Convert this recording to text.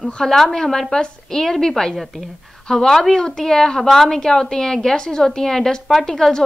खला में हमारे पास एयर भी पाई जाती है, हवा भी होती है। हवा में क्या होती हैं? गैसेस होती हैं, डस्ट पार्टिकल्स।